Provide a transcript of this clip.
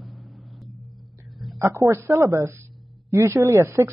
A course syllabus, usually a 6